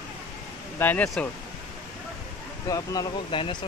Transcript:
Dinosaur. তো আপোনালোকক dinosaur.